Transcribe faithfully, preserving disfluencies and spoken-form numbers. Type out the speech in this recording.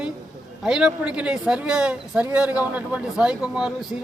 అయినప్పటికీ సర్వే సర్వేయర్గా ఉన్నటువంటి సాయి కుమారు.